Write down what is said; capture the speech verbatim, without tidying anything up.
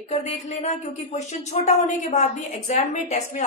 कर देख लेना, क्योंकि क्वेश्चन छोटा होने के बाद भी एग्जाम में, टेस्ट में।